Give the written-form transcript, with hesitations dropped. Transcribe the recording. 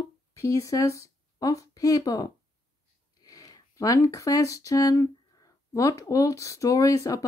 pieces of paper. One question: what old stories about